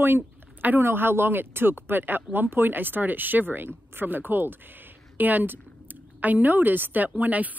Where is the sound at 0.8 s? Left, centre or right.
Right.